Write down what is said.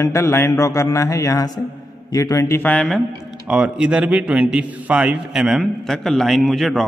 Line draw करना है यहाँ से, ये 25 mm और इधर भी 25 mm तक लाइन मुझे ड्रॉ।